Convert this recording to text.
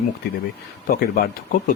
মুক্তি দেবে, ত্বকের বার্ধক্য।